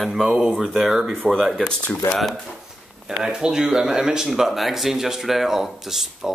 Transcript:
And mow over there before that gets too bad. And I told you, I mentioned about magazines yesterday. I'll